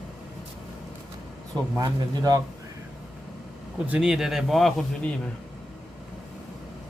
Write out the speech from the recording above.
โชคหมานกันอยู่ดอก คุณสุนีได้บ่คุณสุนีไหม